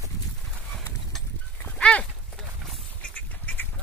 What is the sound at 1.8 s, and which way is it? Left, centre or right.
Horse, centre.